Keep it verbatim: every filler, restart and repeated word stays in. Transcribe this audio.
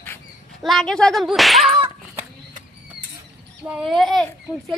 લાગે છે કે ભૂત. લે, એ, એ, ભૂત.